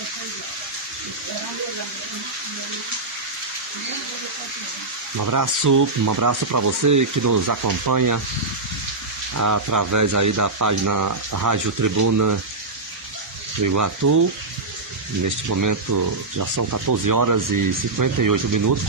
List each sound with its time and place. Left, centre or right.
5.2 s speech: right
9.4 s speech: right
13.6 s speech: right
15.2 s speech: right